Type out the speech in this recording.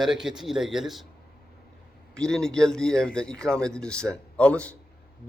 Bereketi ile gelir. Birini geldiği evde ikram edilirse alır.